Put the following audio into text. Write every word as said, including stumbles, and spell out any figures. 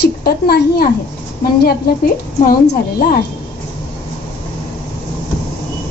चिकटत नाही आहे, म्हणजे आपलं पीठ मळून झालेलं आहे.